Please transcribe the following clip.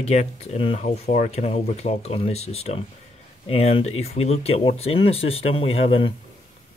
Get and how far can I overclock on this system? And if we look at what's in the system, we have an